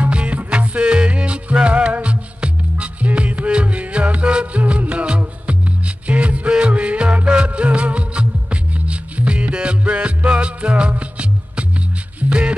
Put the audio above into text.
It's the same cry. Is where we are gonna do now. Is where we are gonna do. Feed them bread butter. Feed